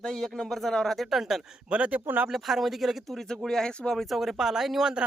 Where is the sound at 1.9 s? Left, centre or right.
Right.